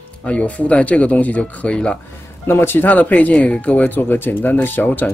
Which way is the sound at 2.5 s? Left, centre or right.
Left.